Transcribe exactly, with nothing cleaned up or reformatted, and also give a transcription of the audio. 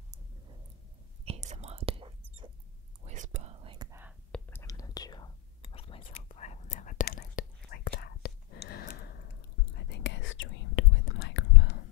A S M artists whisper like that, but I'm not sure of myself. I have never done it like that. I think I streamed with microphones.